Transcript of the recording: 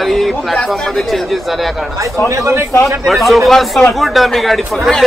Platform मध्ये changes झाले या कारणास्तव. But so far so good. मी गाडी पकडली.